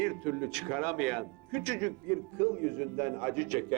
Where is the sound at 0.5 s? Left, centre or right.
Left.